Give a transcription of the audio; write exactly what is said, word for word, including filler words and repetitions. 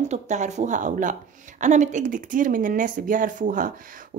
أنتم بتعرفوها أو لا. أنا متأكدة كتير من الناس بيعرفوها.